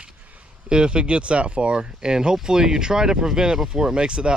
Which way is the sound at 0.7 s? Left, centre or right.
Right.